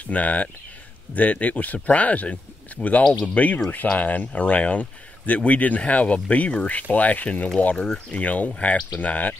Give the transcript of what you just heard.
Night that it was surprising with all the beaver sign around that we didn't have a beaver splashing the water, you know, half the night.